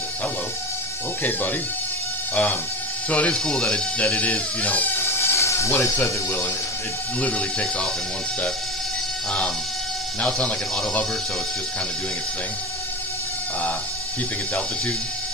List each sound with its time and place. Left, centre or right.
2.3 s speech: left
5.2 s a sound: left
5.7 s speech: left
7.2 s speech: centre
10.2 s speech: centre